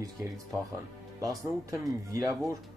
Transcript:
Դիրքերից փախան։ 18-ը վիրավոր։